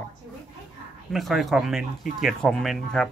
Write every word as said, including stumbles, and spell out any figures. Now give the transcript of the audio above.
ไม่ค่อยคอมเมนต์ขี้เกียจคอมเมนต์ครับ